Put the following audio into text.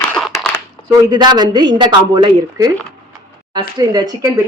So இதுதான் வந்து இந்த காம்போல இருக்கு. ஃபர்ஸ்ட் இந்த சிக்கன்.